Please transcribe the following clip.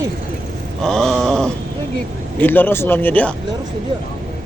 Ah, gilaros lang niya diya. Laros na diya.